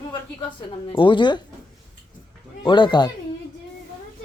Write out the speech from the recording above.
কি করছেন আপনি? ওই যে ওটা কার?